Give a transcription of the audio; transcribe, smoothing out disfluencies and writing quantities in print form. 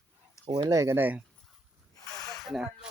โอ้ยเลยก็ได้นะ